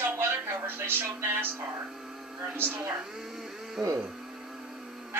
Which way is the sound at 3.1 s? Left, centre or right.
Centre.